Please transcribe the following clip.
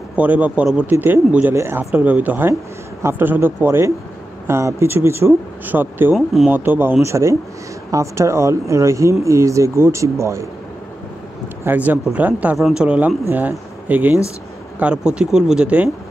পরে বা পরবর্তীতে বোঝালে আফটার ব্যবহৃত হয়। আফটার শব্দ পরে, পিছু পিছু, সত্ত্বেও, মতো বা অনুসারে। After all, Rahim is a good boy, এক্সাম্পলটা। তারপর আমরা চলে এলাম এগেইনস্ট, কারো প্রতিকূল বোঝাতে।